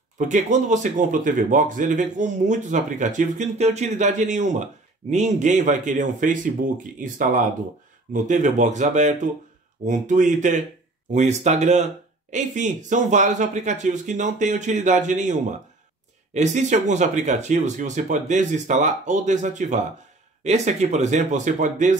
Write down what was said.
Porque quando você compra o TV Box, ele vem com muitos aplicativos que não tem utilidade nenhuma. Ninguém vai querer um Facebook instalado no TV Box aberto, um Twitter, um Instagram, enfim, são vários aplicativos que não têm utilidade nenhuma. Existem alguns aplicativos que você pode desinstalar ou desativar. Esse aqui, por exemplo, você pode